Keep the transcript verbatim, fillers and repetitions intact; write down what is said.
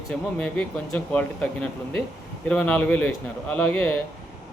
ఏమో మేబీ కొంచెం క్వాలిటీ తగ్గినట్లుంది, ఇరవై నాలుగు వేలు వేసినారు. అలాగే.